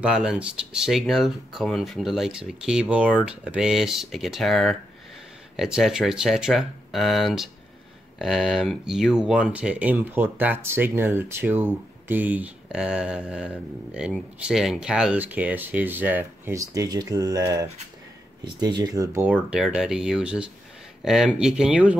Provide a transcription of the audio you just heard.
Balanced signal coming from the likes of a keyboard, a bass, a guitar, etc., etc., and you want to input that signal to the in Cal's case, his digital board there that he uses. You can use